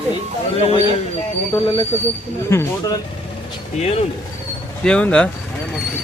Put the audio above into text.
ఏముందా?